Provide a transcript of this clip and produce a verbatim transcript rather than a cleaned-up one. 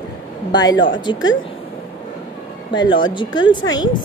Biological, biological science.